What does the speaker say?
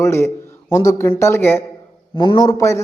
ಈರುಳ್ಳಿ ಒಂದು ಕ್ವಿಂಟಲ್ಗೆ 300 ರೂಪಾಯಿ.